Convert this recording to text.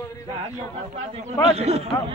باشه.